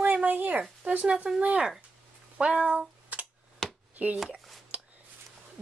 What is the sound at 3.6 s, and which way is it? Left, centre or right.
Chop, centre.